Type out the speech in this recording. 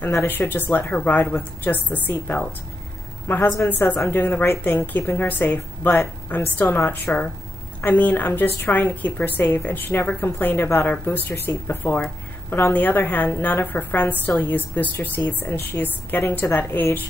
and that I should just let her ride with just the seatbelt. My husband says I'm doing the right thing, keeping her safe, but I'm still not sure. I mean, I'm just trying to keep her safe, and she never complained about our booster seat before. But on the other hand, none of her friends still use booster seats, and she's getting to that age.